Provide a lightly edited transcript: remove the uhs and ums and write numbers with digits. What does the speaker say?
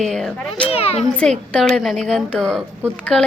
ಹಿಂಸೆ ಇಕ್ತಾವಳೆ ನನಗಂತೂ. ಕುತ್ಕೊಳ್ಳ.